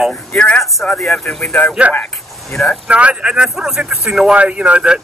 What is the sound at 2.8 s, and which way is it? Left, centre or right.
Speech, centre.